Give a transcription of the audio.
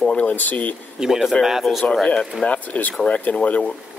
Formula and see what the You mean if the math is variables are. correct? Yeah, if the math is correct and whether.